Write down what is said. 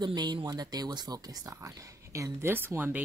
The main one that they was focused on. And this one